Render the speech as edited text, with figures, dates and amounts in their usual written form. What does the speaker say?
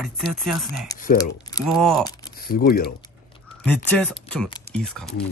リツヤツヤっすね。そうやろ。うわー。すごいやろ。めっちゃちょっといいっすか？